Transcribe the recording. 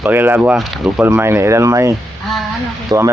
પગે લાગવા રૂપલમાઈ ને હિરલમાઈ. તો અમે.